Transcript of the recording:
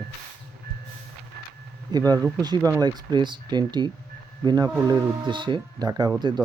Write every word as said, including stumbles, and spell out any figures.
এবার রূপসী বাংলা এক্সপ্রেস ট্রেনটি বেনাপোলের উদ্দেশ্যে ঢাকা হতে।